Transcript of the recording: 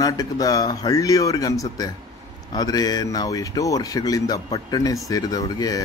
ಕರ್ನಾಟಕದ ಹಳ್ಳಿಯವ್ರಿಗೆ ಅನ್ಸುತ್ತೆ, ಆದರೆ ನಾವು ಎಷ್ಟೋ ವರ್ಷಗಳಿಂದ ಪಟ್ಟಣೆ ಸೇರಿದವರಿಗೆ.